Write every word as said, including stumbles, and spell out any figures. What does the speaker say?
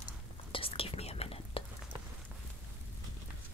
Just give me a minute.